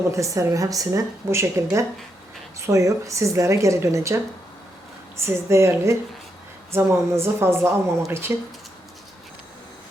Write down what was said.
Domateslerimi hepsini bu şekilde soyup sizlere geri döneceğim. Siz değerli zamanınızı fazla almamak için.